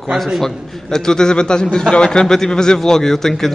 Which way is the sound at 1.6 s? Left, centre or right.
Centre.